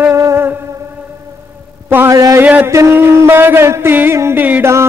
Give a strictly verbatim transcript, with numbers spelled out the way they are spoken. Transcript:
പഴയ തിന്മകൾ തീണ്ടിടാ.